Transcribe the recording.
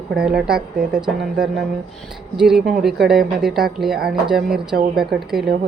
उकडायला टाकते. त्याच्यानंतर ना मी जिरी मोहरी कढईमध्ये टाकली आणि ज्या मिरच्या उभ्या कट केल्या होत्या.